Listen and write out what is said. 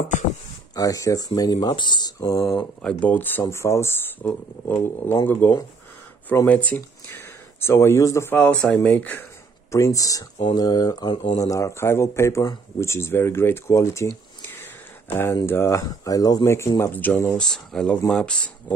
I have many maps. I bought some files long ago from Etsy. So I use the files, I make prints on an archival paper, which is very great quality. And I love making maps journals. I love maps.